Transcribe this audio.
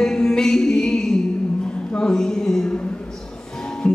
Me, oh yes.